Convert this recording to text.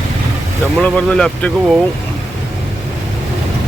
നമ്മൾ പറഞ്ഞ ലെഫ്റ്റേക്ക് പോവും.